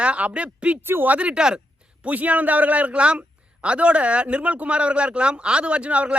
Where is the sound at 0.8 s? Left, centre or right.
Right.